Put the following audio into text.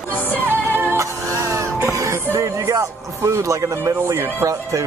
Dude, you got food like in the middle of your front tooth.